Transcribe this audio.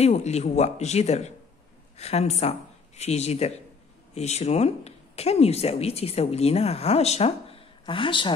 اللي هو جذر 5 في جذر 20 كم يساوي؟ تساوي لنا 10.